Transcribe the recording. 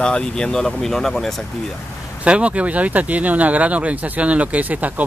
Adhiriendo a la Comilona con esa actividad. Sabemos que Bellavista tiene una gran organización en lo que es estas